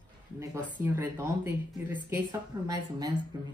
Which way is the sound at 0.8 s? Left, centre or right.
Centre.